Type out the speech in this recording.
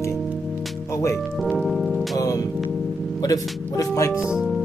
Oh wait. What if Mike's?